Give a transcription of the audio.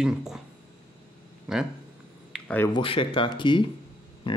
5, né? Aí eu vou checar aqui, né?